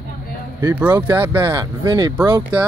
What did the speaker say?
He broke that bat. Vinny broke that.